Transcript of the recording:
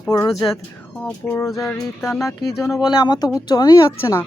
অপরাজিতা না কি যেন বলে, আমার তো উচ্চারণই যাচ্ছে না।